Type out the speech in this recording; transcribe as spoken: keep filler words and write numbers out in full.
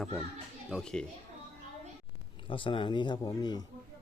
ครับผม โอเค ลักษณะนี้ครับผมนี่